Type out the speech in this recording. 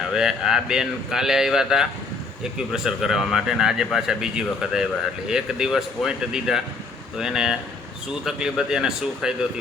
હવે આ બેન કાલે આવ્યા હતા એક્યુપ્રેશર કરાવવા માટે અને આજે પાછા બીજી વખત આવ્યા, એટલે એક દિવસ પોઈન્ટ દીધા તો એને શું તકલીફ હતી અને શું ફાયદો થયો.